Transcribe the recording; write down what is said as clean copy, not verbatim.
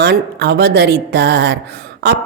அவதரித்தார்.